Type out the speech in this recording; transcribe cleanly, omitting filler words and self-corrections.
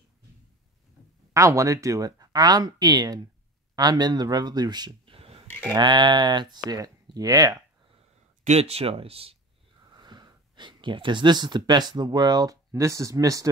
I want to do it. I'm in. I'm in the revolution. That's it. Yeah. Good choice. Yeah, because this is the best in the world. And this is Mr.